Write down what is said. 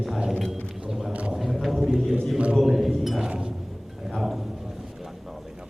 ชัยส่งมาต่อให้กับท่านผู้มีเกียรติที่มาร่วมในพิธีการ นะครับ กำลังต่อเลยครับ